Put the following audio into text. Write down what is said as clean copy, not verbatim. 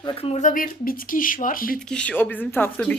Bakın burada bir bitki iş var. Bitki o bizim tatlı.